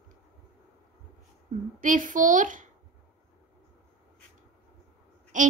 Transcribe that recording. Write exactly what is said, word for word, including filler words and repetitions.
Before.